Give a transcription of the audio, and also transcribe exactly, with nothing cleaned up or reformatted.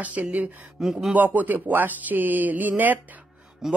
Achte, m ba w kote pou achte linèt.